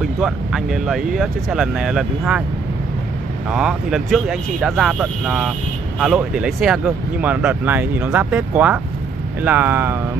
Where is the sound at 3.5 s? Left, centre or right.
Centre.